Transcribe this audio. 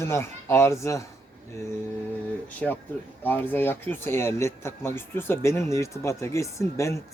Arıza şey yaptır, arıza yapıyorsa eğer, led takmak istiyorsa benimle irtibata geçsin. Ben